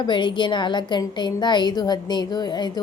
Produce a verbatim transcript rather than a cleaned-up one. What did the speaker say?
ಬೆಳಿಗ್ಗೆ ನಾಲ್ಕು ಗಂಟೆಯಿಂದ ಐದು ಹದಿನೈದು, ಐದು.